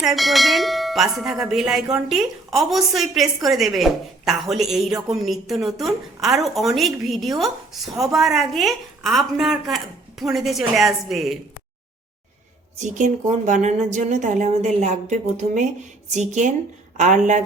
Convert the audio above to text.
করবেন, পাশে থাকা বেল আইকনটি অবশ্যই প্রেস করে দেবেন, তাহলে এই রকম নিত্য নতুন আরও অনেক ভিডিও সবার আগে আপনার ফোনেতে চলে আসবে। চিকেন কোন বানানোর জন্য তাহলে আমাদের লাগবে প্রথমে চিকেন, আর লাগবে।